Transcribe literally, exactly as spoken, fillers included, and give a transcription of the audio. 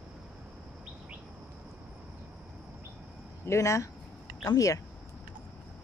Luna, come here.